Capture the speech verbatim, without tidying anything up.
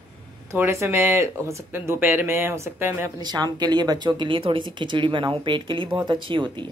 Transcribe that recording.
थोड़े से मैं हो सकता है दोपहर में, हो सकता है मैं अपनी शाम के लिए बच्चों के लिए थोड़ी सी खिचड़ी बनाऊँ, पेट के लिए बहुत अच्छी होती है।